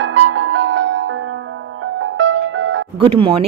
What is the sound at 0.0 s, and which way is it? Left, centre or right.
Music, right.